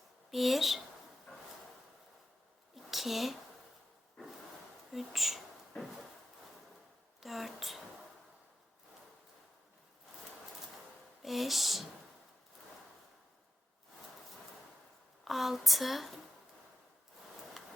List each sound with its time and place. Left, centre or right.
0.3 s speech: centre
2.7 s a sound: centre
4.9 s speech: centre
7.2 s speech: centre
11.2 s speech: centre
15.2 s speech: centre